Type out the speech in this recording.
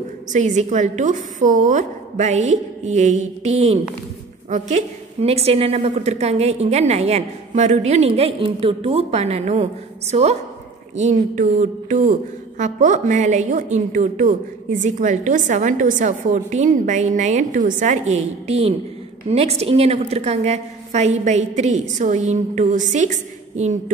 So is equal to 4 by 18. Okay, next என்ன number கொடுத்துருக்காங்க? இங்கே 9. மறுபடியும் நீங்கள் இன்டூ 2 பண்ணணும். ஸோ இன்டூ 2, அப்போது மேலேயும் into 2 is equal to 7 2 are 14 by 9 2 are 18. Next இங்கே என்ன கொடுத்துருக்காங்க? 5 by 3. So into 6 into.